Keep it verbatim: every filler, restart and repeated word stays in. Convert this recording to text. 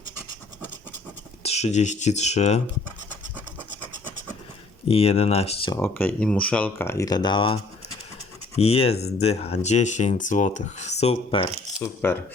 trzydzieści trzy i jedenaście. Ok, i muszelka ile dała? Jest dycha, dziesięć złotych. Super, super.